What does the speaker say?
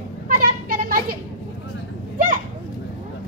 Hadap kanan maju. Jalan.